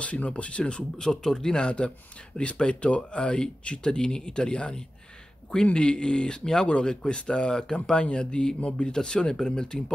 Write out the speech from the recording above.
In una posizione sottordinata rispetto ai cittadini italiani. Quindi mi auguro che questa campagna di mobilitazione per Melting